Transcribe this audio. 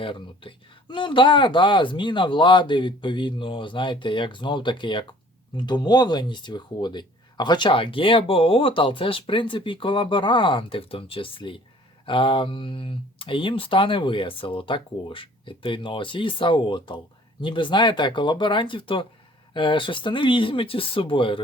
Повернутий. Ну да, зміна влади, відповідно, знаєте, як знов таки, як домовленість виходить. А хоча Гебо, Отал, це ж, в принципі, і колаборанти в тому числі. Їм стане весело також. Відповідно, ось Іса, Отал. Ніби, знаєте, колаборантів то щось то не візьмуть із собою.